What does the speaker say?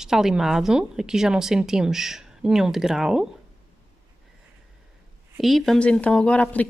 Está limado, aqui já não sentimos nenhum degrau. E vamos então agora aplicar.